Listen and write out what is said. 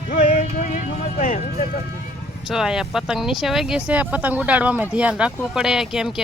જો અહીંયા પતંગ નીચે વહી ગઈ છે. પતંગ ઉડાડવામાં ધ્યાન રાખવું પડે, કેમ કે.